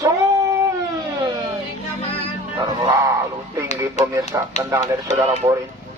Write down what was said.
Terlalu tinggi pemirsa tendangan dari saudara Borin.